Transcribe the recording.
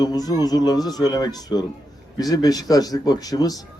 Huzurlarınıza söylemek istiyorum. Bizim Beşiktaşlık bakışımız.